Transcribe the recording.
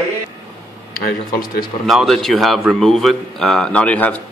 Aí já falo os três parafusos. Now that you have removed, now that you have